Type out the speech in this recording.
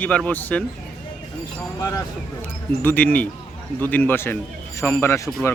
কী বার বসছেন? আমি সোমবার আর শুক্রবার। দুদিনই, দুদিন বসেন, সোমবার আর শুক্রবার।